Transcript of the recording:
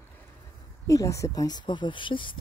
I lasy państwowe, wszystko.